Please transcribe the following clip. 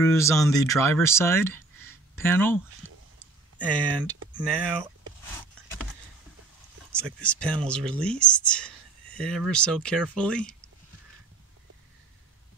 Screws on the driver's side panel, and now it's like this panel's released ever so carefully.